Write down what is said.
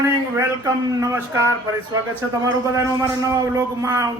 Welcome, નમસ્કાર, ફરી સ્વાગત છે તમારું બધાનું અમારા નવા વ્લોગમાં.